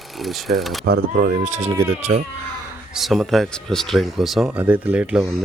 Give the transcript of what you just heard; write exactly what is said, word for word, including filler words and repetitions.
విశా Parvathipuram railway స్టేషన్కి అయితే వచ్చాం సమతా ఎక్స్ప్రెస్ ట్రైన్ కోసం. అదైతే లేట్లో ఉంది.